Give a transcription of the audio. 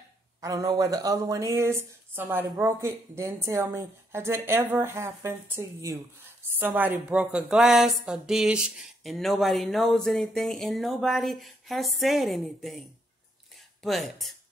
I don't know where the other one is. Somebody broke it, didn't tell me. Has it ever happened to you? Somebody broke a glass, a dish, and nobody knows anything, and nobody has said anything. But